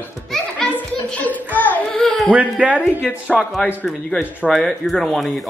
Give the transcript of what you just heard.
This ice cream tastes good. When Daddy gets chocolate ice cream and you guys try it, you're going to want to eat